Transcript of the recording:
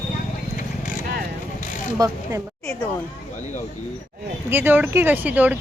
बघते बघते दोन. घे दोडकी कशी दोडकी?